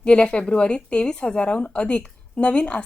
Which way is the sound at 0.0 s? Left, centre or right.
Left.